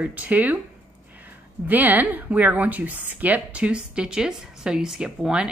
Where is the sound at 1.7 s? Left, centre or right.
Right.